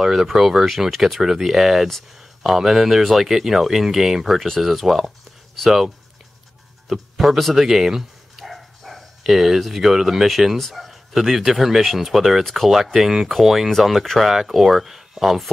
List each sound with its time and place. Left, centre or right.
0.0 s speech: centre
6.9 s speech: centre
8.5 s bow-wow: centre
10.2 s speech: centre
14.3 s speech: centre